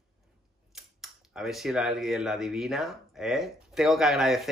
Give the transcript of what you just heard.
A ver si alguien lo adivina, ¿eh? Tengo que agradecer.